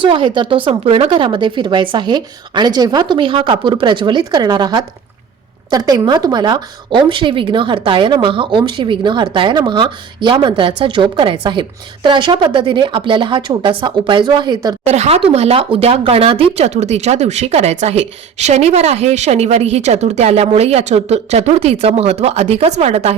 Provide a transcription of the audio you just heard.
जो आहे तर तो संपूर्ण घरामध्ये फिरवायचा आहे आणि जेव्हा तुम्ही हा कापूर प्रज्वलित करणार आहात तर तेव्हा तुम्हाला ओम श्री विघ्न हरताय नमः, ओम श्री विघ्न हरताय नमः या मंत्राचा जप करायचा आहे. तर अशा पद्धतीने आपल्याला हा छोटासा उपाय जो आहे तर हा तुम्हाला उद्या गणाधीप चतुर्थीच्या दिवशी करायचा आहे. शनिवार आहे, शनिवारी ही चतुर्थी आल्यामुळे या चतुर्थीचं महत्व अधिकच वाढत आहे.